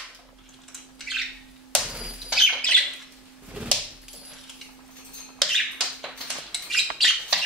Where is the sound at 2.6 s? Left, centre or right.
Left.